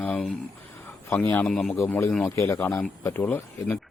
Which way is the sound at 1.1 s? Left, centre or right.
Left.